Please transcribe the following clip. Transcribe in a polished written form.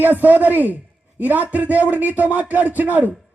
సోదరి, ఈ రాత్రి దేవుడు నీతో మాట్లాడుచున్నాడు.